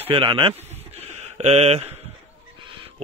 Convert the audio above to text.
Otwierane.